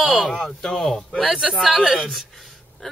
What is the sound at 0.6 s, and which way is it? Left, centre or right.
Speech, centre.